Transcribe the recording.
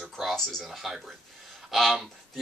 Or crosses and a hybrid. The